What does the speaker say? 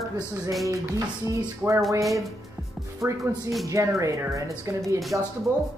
This is a DC Squarewave frequency generator, and it's going to be adjustable.